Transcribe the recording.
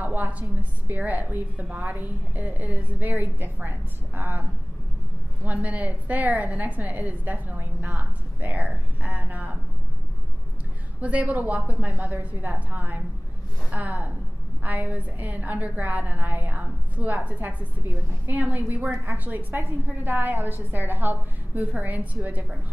Watching the spirit leave the body, it is very different. One minute it's there, and the next minute it is definitely not there. And was able to walk with my mother through that time. I was in undergrad, and I flew out to Texas to be with my family. We weren't actually expecting her to die. I was just there to help move her into a different